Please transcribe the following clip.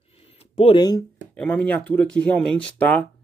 Porém, é uma miniatura que realmente está